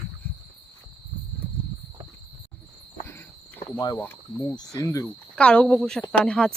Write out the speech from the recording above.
उमायवा मू सिंदरू. काळोख बघू शकता आणि हाच.